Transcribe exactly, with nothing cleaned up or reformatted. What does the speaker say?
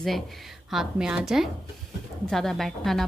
हाथ में आ जाए, ज़्यादा बैठना ना।